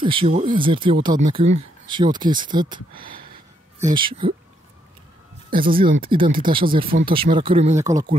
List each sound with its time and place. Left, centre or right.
0.0 s speech: centre
5.6 s speech: centre